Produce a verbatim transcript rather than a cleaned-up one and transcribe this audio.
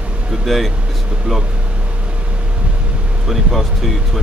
Good day, this is the blog. twenty past two, twenty.